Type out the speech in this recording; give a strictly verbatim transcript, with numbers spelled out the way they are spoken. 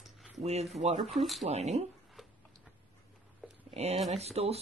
with waterproof lining. And I stole